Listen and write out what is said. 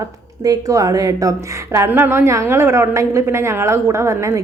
വന്നേക്കുവാണ് കേട്ടോ. രണ്ടെണ്ണം ഞങ്ങളിവിടെ ഉണ്ടെങ്കിൽ പിന്നെ ഞങ്ങളെ കൂടെ തന്നെ.